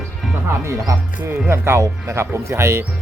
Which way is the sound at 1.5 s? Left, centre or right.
Right.